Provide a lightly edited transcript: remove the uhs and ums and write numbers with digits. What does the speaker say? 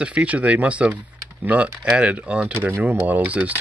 The feature they must have not added onto their newer models is